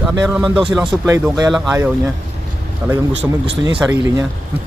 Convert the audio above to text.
Meron naman daw silang supply doon, kaya lang ayaw niya. Talagang gusto niya yung sarili niya.